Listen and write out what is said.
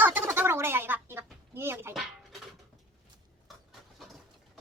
어쩌고 저쩌고 그래. 야, 얘가 유해역이 잘 돼.